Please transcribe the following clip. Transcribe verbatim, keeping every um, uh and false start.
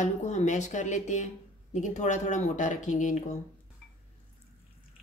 आलू को हम मैश कर लेते हैं, लेकिन थोड़ा थोड़ा मोटा रखेंगे इनको।